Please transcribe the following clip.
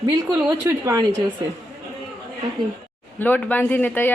બિલકુલ ઓછું જ પાણી જોશે. લોટ બાંધીને તૈયાર.